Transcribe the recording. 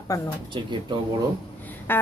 56। নিচের ঘেরটাও বড়।